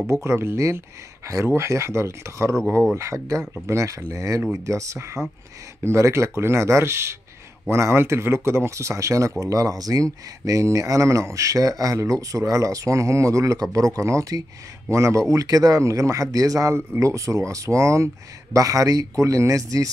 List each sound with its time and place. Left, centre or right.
0.0 s speech: right